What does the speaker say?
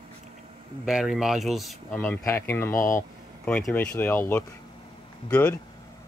Battery modules, I'm unpacking them all, going through, make sure they all look good.